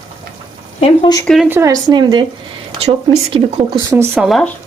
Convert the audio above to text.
Hem hoş görüntü versin hem de çok mis gibi kokusunu salar.